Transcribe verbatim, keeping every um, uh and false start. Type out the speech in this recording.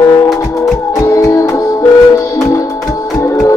In the spaceship.